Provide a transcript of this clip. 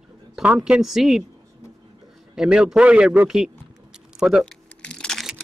Pumpkin Seed. Emile Poirier rookie for the